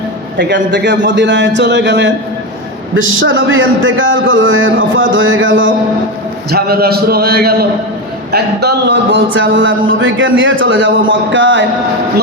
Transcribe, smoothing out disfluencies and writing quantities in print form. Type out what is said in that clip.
এখান থেকে মদিনায় চলে গেলেন। বিশ্বনবী ইন্তেকাল করলেন, ওফাত হয়ে গেল, ঝামেলা শুরু হয়ে গেল। একদল লোক বলছে আল্লাহর নবীকে নিয়ে চলে যাব মক্কায়।